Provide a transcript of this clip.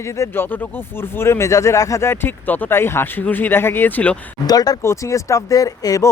নিজেদের যতটুকু ফুরফুরে মেজাজে রাখা যায় ঠিক ততটাই হাসি খুশি দেখা গিয়েছিল দলটার কোচিং স্টাফদের এবং।